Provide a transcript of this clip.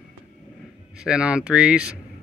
Sitting on threes.